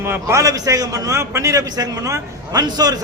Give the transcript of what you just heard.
பால் அபிஷேகம் பண்ணுவேன், பன்னீர் அபிஷேகம் பண்ணுவேன், மண் சோறு.